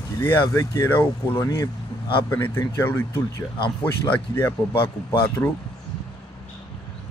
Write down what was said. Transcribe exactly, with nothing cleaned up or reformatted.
Chilia Veche era o colonie a penitenciarului Tulcea. Am fost și la Chilia pe Bacu patru.